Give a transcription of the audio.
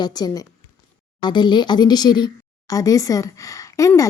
അച്ഛന്ന്. അതല്ലേ അതിന്റെ ശരി? അതെ സർ. എന്താ?